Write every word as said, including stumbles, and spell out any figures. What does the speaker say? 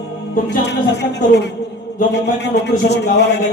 तुमच्या आमच्यासारखा तरुण जो मुंबईत नोकरी सोडून गावाला गेला.